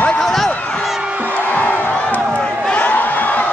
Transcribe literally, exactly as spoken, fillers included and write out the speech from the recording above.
ฮ้ยเข้าแล้ว